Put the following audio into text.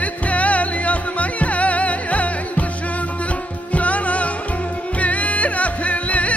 Tel yadıma düşübdür sana bir ətirli.